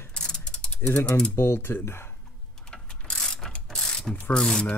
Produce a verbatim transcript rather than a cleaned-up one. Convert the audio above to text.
Isn't unbolted. Confirming that.